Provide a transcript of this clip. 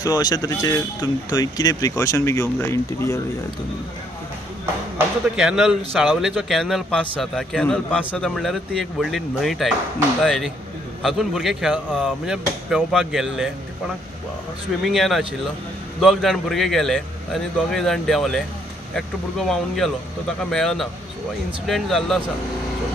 सो अशे तरेचे थंय कितें प्रिकॉशन बी घेवंक जाय इंटिरियर हितून? आमचो तो कॅनल, साळावलेचो कॅनल पास जाता. कॅनल पास जाता म्हणल्यार ती एक व्हडली न्हंय टायप, कळ्ळें न्ही. हातून भुरगे म्हणजे पेंवपाक गेल्ले, ते कोणाक स्विमींग येनाशिल्लो. दोग जाण भुरगे गेले आनी दोगूय जाण देंवले, एकटो भुरगो व्हांवन गेलो, तो ताका मेळना. सो हो इन्सिडंट जाल्लो आसा. सो.